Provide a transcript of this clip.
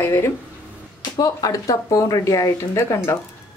വരും. അപ്പോൾ അടുത്ത അപ്പവും റെഡി ആയിട്ടുണ്ട് കണ്ടോ.